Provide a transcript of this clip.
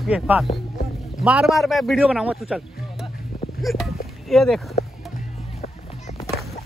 ये मार मार मार, मैं वीडियो बनाऊंगा, तू चल। ये देख।